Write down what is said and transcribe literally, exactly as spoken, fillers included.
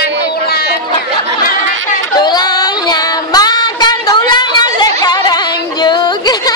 Tulangnya, makan tulangnya sekarang juga.